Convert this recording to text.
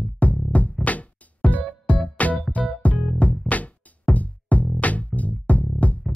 (no speech)